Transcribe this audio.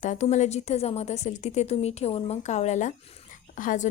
तुम्हाला जिथं जमत असेल तिथे तुम्ही ठेवून मग कावळ्याला हा जो.